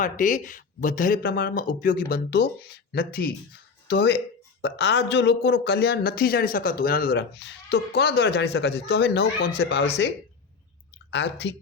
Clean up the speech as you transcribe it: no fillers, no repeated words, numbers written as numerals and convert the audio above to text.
માટે વધારે પ્રમાણમાં ઉપયોગી બનતો નથી. તો હવે આ જો લોકોનું કલ્યાણ નથી જાણી શકાતું એના દ્વારા, તો કોના દ્વારા જાણી શકાશે? તો હવે નવો કોન્સેપ્ટ આવશે, આર્થિક.